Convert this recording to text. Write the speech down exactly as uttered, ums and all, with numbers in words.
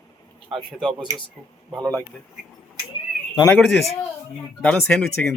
আর খেতে অবশ্যই খুব ভালো লাগবে। রান্না করেছিস? দারুণ সেন্ট হচ্ছে কিন্তু।